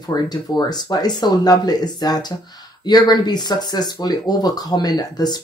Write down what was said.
For a divorce. What is so lovely is that you're going to be successfully overcoming this.